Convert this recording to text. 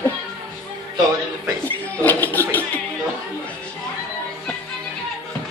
Throw it in the face. Throw it in the face.